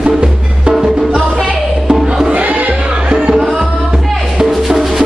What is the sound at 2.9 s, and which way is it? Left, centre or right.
Music, right.